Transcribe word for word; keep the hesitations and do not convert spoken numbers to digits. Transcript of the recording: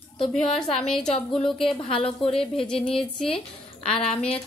তো ভিউয়ার্স, আমি এই চপগুলোকে ভালো করে ভেজে নিয়েছি। আর আমি।